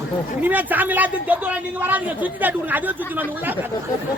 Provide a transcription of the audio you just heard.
இனிமே சாமி எல்லாத்தையும் தொத்துறேன், நீங்க வராதீங்க. சுத்தி தட்டு விடுங்க, அதுவே சுத்தி வந்து உள்ள.